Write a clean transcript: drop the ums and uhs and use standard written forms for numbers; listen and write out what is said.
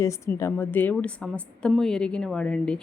చేస్తుంటామో దేవుడు సమస్తము ఎరిగిన వాడండి.